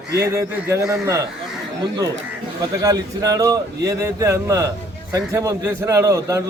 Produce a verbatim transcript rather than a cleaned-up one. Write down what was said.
ఏదైతే జగనన్న ముందు పథకాలు ఇచ్చినాడో, ఏదైతే అన్న సంక్షేమం చేసినాడో దాంట్లో.